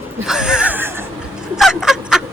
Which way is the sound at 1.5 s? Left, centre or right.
Centre.